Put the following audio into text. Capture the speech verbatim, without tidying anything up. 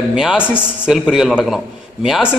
Meiosis cell பிரிதல் நடக்கணும். Meiosis.